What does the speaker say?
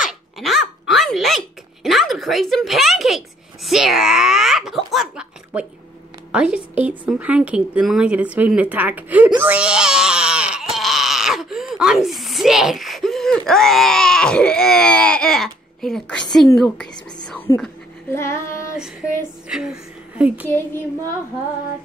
And I'm Link, and I'm gonna create some pancakes. Syrup! Wait, I just ate some pancakes and I did a spoon attack. I'm sick. Layla, sing your Christmas song. Last Christmas, I gave you my heart.